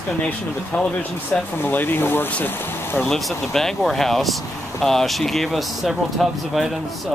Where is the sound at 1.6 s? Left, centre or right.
Left.